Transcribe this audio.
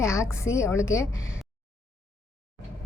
ಹಾಕ್ಸಿ ಅವಳಿಗೆ.